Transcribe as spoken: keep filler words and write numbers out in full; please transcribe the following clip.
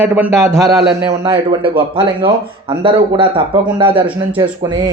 అటువంటి ఆధారాలన్నీ ఉన్నాయి. అటువంటి గొప్ప లింగం అందరూ కూడా తప్పకుండా దర్శనం చేసుకుని.